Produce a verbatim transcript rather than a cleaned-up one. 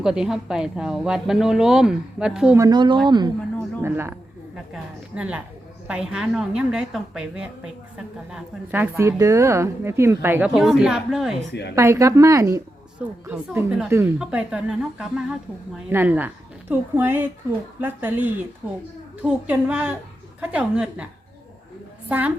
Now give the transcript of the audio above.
ก็ที่เฮาไปเท่าวัดมโนรมวัดภูมโนรม วัดภูมโนรม นั่นล่ะ แล้วก็นั่นล่ะ ไปหาน้องย่ำได้ต้องไปแวะไปสักการะเพิ่น ศักดิ์สิทธิ์เด้อแม่พิมพ์ไปก็พระอุทิศ ยอมรับเลย ไปกลับมานี่สู้เขาตึง ตลอด ตึง เข้าไปตอนนั้นเฮากลับมาเฮาถูกหวย นั่นล่ะ ถูกหวยถูกลอตเตอรี่ถูกถูกจนว่าเขาเจ้าเงิดน่ะสาม